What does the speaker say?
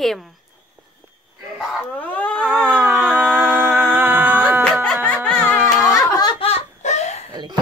Him.